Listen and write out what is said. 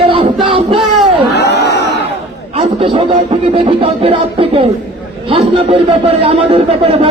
রাস্তা আছে। আজকে সকাল থেকে দেখি, কালকে রাত থেকে হাসনাতের ব্যাপারে, আমাদের ব্যাপারে।